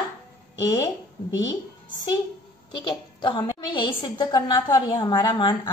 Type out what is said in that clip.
A B C. ठीक है, तो हमें यही सिद्ध करना था और यह हमारा मान।